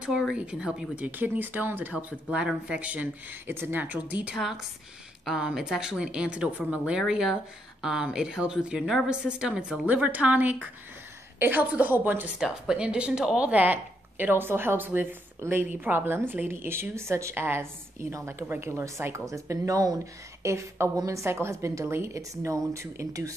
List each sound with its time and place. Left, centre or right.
0.4 s a woman's voice: centre
0.9 s a woman's voice: right
2.2 s a woman's voice: centre
3.4 s a woman's voice: right
5.2 s a woman's voice: centre; by 12.3 s right
12.4 s a woman's voice: centre
13.5 s a woman's voice: right
20.4 s a woman's voice: right